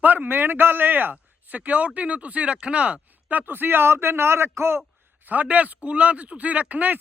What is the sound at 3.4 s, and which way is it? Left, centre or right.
A man's voice, right.